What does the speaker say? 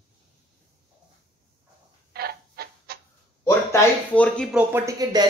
और टाइप 4 की प्रॉपर्टी के।